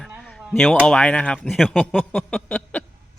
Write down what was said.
นิ้วเอาไว้นะครับ นิ้ว